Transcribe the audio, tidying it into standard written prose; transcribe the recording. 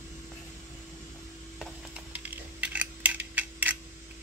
(no speech)